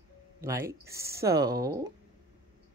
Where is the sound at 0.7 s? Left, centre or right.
Centre.